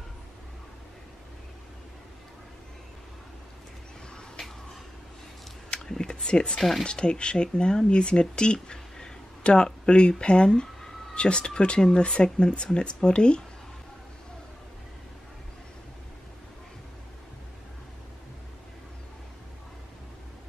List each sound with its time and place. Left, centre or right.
5.9 s speech: centre